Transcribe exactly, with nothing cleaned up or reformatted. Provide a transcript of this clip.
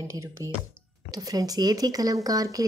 Rupees. तो friends ये थी कलमकार की।